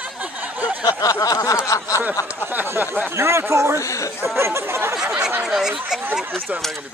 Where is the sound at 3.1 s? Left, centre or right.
Right.